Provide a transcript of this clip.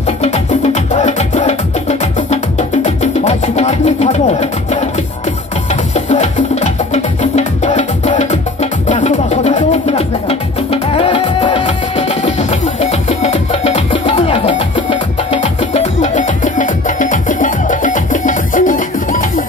Бачи мардуми Тагор. Рақсо ба хотир.